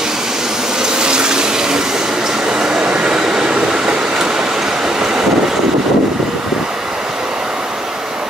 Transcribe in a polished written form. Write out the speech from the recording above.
(no speech)